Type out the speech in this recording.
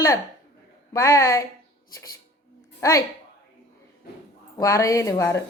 Bye. ऐ, वारं येईल वारं.